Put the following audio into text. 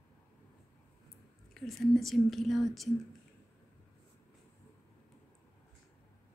ఇక్కడ సన్న చెమ్కీలా వచ్చింది.